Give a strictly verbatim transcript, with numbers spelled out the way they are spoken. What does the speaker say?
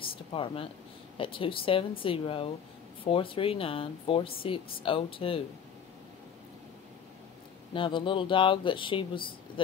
Department at two seven zero, four three nine, four six oh two. Now, the little dog that she was that